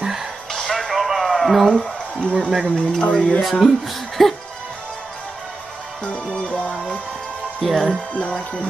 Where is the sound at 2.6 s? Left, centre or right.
Left.